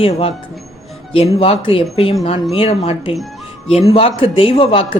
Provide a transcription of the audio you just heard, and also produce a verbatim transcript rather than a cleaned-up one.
வாக்கு. என் வாக்கு எப்பயும் நான் மீற மாட்டேன். என் வாக்கு தெய்வ வாக்கு.